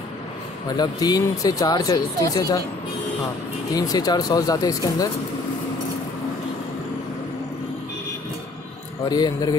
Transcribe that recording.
मतलब 3 से 4, हाँ 3 से 4 सॉस जाते हैं इसके अंदर। और ये अंदर।